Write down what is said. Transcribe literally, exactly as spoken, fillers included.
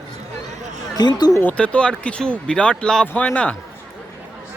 কিন্তু ওতে তো আর কিছু বিরাট লাভ হয় না।